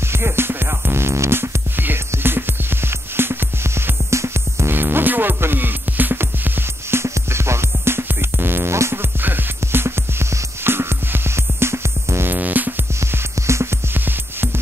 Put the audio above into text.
Yes, they are. Yes, it is. Would you open this one, please? Bottle of perfume.